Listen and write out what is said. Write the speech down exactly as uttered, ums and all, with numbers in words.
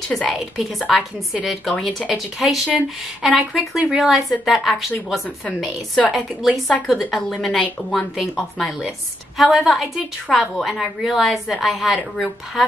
Teacher's aide, because I considered going into education and I quickly realized that that actually wasn't for me. So at least I could eliminate one thing off my list. However, I did travel and I realized that I had a real passion.